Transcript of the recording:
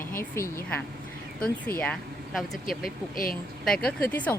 ให้ฟรีค่ะ ต้นเสียเราจะเก็บไว้ปลูกเอง แต่ก็คือที่ส่ง